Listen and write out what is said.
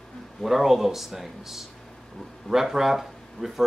What are all those things? RepRap refers